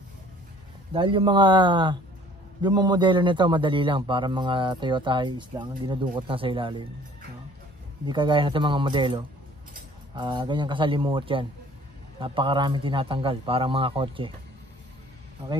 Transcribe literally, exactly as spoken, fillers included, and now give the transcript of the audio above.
Dahil yung mga lumang modelo nito madali lang, para mga Toyota Hiace lang, dinudukot na sa ilalim. No? Hindi kagaya na itong mga modelo. Uh, ganyan kasalimuot yan. Napakarami tinatanggal, parang mga kotse. Okay.